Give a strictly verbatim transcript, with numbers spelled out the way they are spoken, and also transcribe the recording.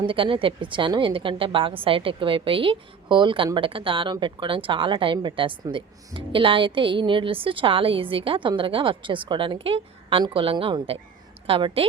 అందుకనే తెప్పించాను. ఎందుకంటే బాగా సైట్ ఎక్కువైపోయి హోల్ కనబడక దారం పెట్టుకోవడానికి చాలా టైం పెట్టేస్తుంది. ఇలా అయితే ఈ నీడిల్స్ చాలా ఈజీగా తొందరగా వర్క్ చేసుకోవడానికి అనుకూలంగా ఉంటాయి కాబట్టి.